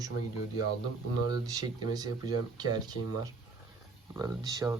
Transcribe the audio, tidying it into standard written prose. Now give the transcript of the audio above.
Hoşuma gidiyor diye aldım. Bunlara da diş eklemesi yapacağım. İki erkeğim var. Bunları da dişi.